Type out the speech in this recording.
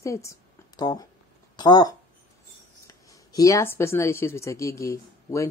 State. He has personal issues with Agege when